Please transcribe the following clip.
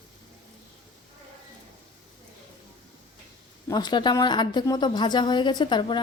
মশলাটা আমার অর্ধেক মতো ভাজা হয়ে গেছে। তারপরে।